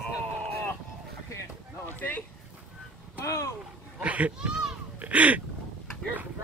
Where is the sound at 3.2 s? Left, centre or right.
Left.